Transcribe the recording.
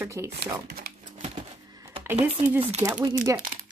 Case. So I guess you just get what you get.